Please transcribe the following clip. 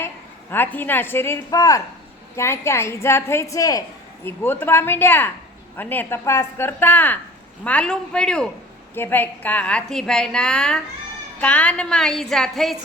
હાથીના શરીર પર ક્યાં ક્યાં ઈજા થઈ છે એ ગોતવા માંડ્યા અને તપાસ કરતા માલુમ પડ્યું કે ભાઈ, હાથીભાઈના કાનમાં ઈજા થઈ છે.